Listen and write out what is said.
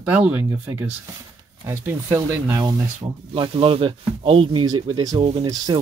Bellringer figures. It's been filled in now on this one. Like a lot of the old music with this organ is still